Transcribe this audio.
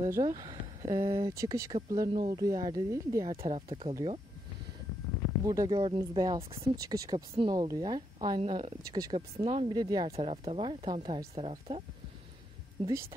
Çıkış kapılarının olduğu yerde değil, diğer tarafta kalıyor. Burada gördüğünüz beyaz kısım çıkış kapısının olduğu yer. Aynı çıkış kapısından bir de diğer tarafta var. Tam tersi tarafta. Dış